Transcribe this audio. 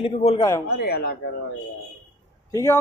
पे बोल के आया हूँ। अरे अला करो यार। ठीक है।